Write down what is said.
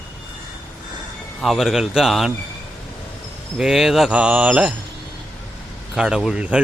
அவர்கள்தான் வேதகால கடவுள்கள்.